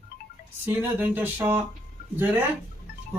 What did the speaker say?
সিনে দন্ত্য স জেরে।